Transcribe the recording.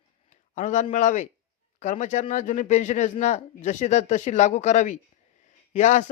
अनुदान मिळावे, कर्मचाऱ्यांना जुनी पेन्शन योजना जशी तशी लागू करावी. या.